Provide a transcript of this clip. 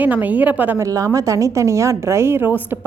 நம்ம ஈரப்பதம் இல்லாமல் தனித்தனியாக ட்ரை ரோஸ்ட்.